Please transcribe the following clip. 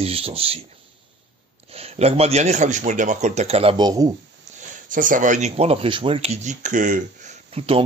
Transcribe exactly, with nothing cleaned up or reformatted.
Ustensiles. Ça, ça va uniquement d'après Shmuel qui dit que tout en